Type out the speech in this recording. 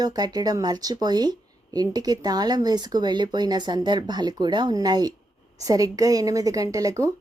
కట్టడం మర్చిపోయి ఇంటికి తాళం వేసుకు వెళ్ళిపోయిన సందర్భాలు కూడా ఉన్నాయి. సరిగ్గా 8 గంటలకు.